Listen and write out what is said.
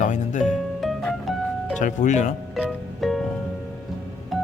나와 있는데 잘 보이려나?